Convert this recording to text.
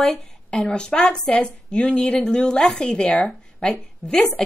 And Rashbag says you need a new lechi there, right? This,